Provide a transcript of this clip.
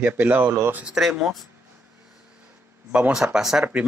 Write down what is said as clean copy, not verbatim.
Ya pelado los dos extremos. Vamos a pasar primero.